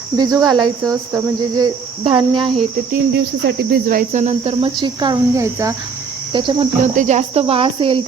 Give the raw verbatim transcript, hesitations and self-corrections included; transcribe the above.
भिजू घालायचं असतं, म्हणजे जे धान्य आहे ते तीन दिवसासाठी भिजवायचं, नंतर मग चीक काढून घ्यायचा. त्याच्यामधलं ते जास्त वास येईल.